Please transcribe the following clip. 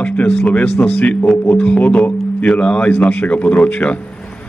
Slovesnosti ob odhodu JLA iz našega področja.